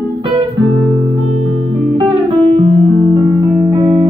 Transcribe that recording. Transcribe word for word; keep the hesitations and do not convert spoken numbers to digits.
(no speech)